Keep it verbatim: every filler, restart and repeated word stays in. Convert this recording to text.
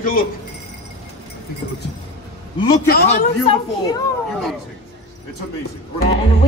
A look. Look at how beautiful. So amazing. It's amazing.